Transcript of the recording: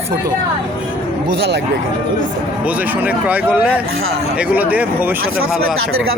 ছোট বোঝা লাগবে এখানে, বুঝেছেন? বুঝে শুনে ক্রয় করলে এগুলো দিয়ে ভবিষ্যতে ভালো আশা করবে।